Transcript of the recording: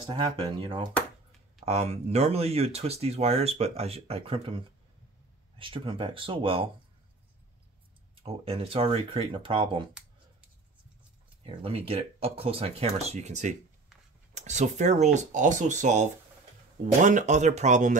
To happen, you know. Normally you would twist these wires, but I crimped them, I stripped them back so well. Oh, and it's already creating a problem. Here, let me get it up close on camera so you can see. So ferrules also solve one other problem.